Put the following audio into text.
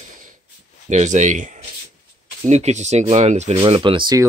There's a new kitchen sink line that's been run up on the ceiling.